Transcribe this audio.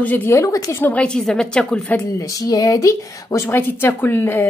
الزوجة ديالو قالت لي شنو بغيتي زعما تاكل في هاد العشية هادي؟ واش بغيتي تاكل؟